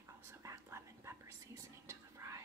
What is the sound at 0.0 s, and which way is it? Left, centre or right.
Whispering, centre.